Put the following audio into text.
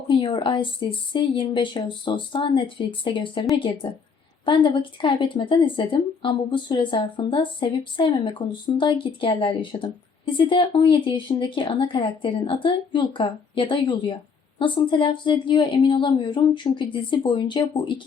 Open Your Eyes dizisi 25 Ağustos'ta Netflix'te gösterime girdi. Ben de vakit kaybetmeden izledim ama bu süre zarfında sevip sevmeme konusunda gitgeller yaşadım. Dizide 17 yaşındaki ana karakterin adı Yulka ya da Yulia. Nasıl telaffuz ediliyor emin olamıyorum çünkü dizi boyunca bu iki